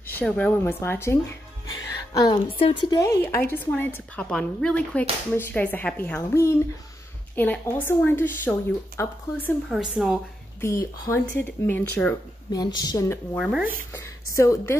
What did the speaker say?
Show Rowan was watching. So today I just wanted to pop on really quick and wish you guys a happy Halloween. And I also wanted to show you up close and personal the Haunted Mansion warmer. So this